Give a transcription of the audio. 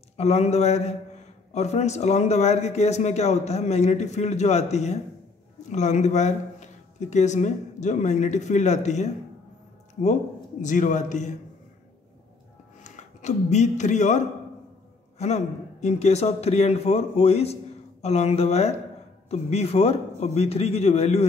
Along the wire है। और friends along the wire के केस में क्या होता है, मैग्नेटिक फील्ड जो आती है along the wire के केस में जो मैग्नेटिक फील्ड आती है वो ज़ीरो आती है। तो B3 और है ना, in case of 3 and 4 O is along the wire, तो B4 और B3 की जो वैल्यू।